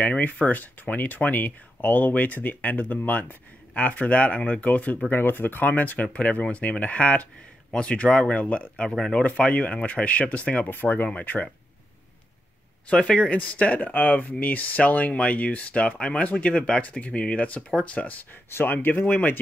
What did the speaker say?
January 1st, 2020, all the way to the end of the month. After that, we're going to go through the comments. I'm going to put everyone's name in a hat. Once we draw, we're going to notify you, and I'm going to try to ship this thing out before I go on my trip. So I figure instead of me selling my used stuff, I might as well give it back to the community that supports us. So I'm giving away my